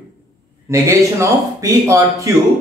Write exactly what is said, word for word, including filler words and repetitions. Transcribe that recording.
Negation of P or Q.